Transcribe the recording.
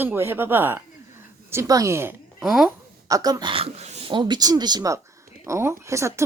거 해봐봐. 찐빵이, 어? 아까 막, 미친 듯이 막, 회사 틈.